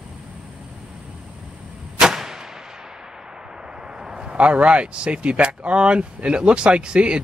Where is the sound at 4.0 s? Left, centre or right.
Centre.